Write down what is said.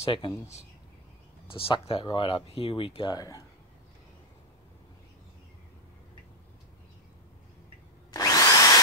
Seconds to suck that right up. Here we go.